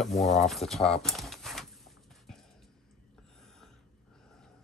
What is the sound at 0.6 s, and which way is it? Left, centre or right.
Speech, centre.